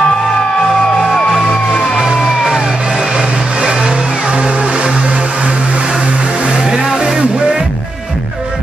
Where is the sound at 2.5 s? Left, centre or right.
Centre.